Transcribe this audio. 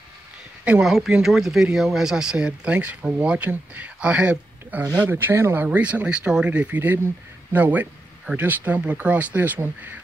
Anyway, I hope you enjoyed the video. As I said, thanks for watching. I have another channel I recently started, if you didn't know it or just stumbled across this one.